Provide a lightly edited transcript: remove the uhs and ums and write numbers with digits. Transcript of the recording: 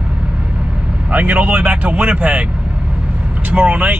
I can get all the way back to Winnipeg tomorrow night.